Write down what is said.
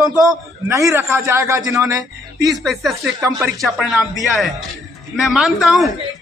को नहीं रखा जाएगा जिन्होंने 30% से कम परीक्षा परिणाम दिया है। मैं मानता हूं।